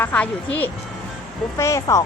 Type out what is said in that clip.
ราคาอยู่ที่ บุฟเฟ่